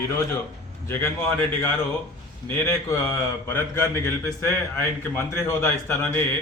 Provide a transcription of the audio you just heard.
ఈరోజు జగన్మోహన్ రెడ్డి గారు నేనే భరత్ గారిని గెలిపిస్తే ఆయనకి మంత్రి హోదా ఇస్తానని.